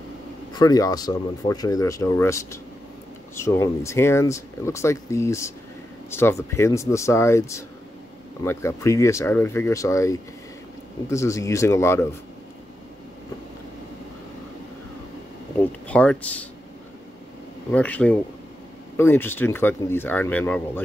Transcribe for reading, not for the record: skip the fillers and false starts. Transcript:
Pretty awesome. Unfortunately, there's no wrist swivel in these hands. It looks like these still have the pins in the sides, unlike that previous Iron Man figure, so I think this is using a lot of old parts. I'm actually really interested in collecting these Iron Man Marvel